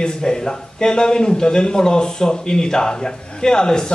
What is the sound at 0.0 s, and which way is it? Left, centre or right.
A man's voice, left.